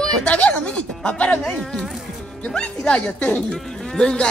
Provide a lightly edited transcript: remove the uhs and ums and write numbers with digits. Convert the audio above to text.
Pues está bien, amiguito, apárame ahí. Qué felicidad yo tengo. Venga.